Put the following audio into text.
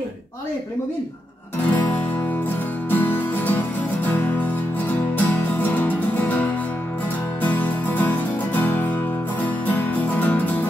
Allez, Playmobil.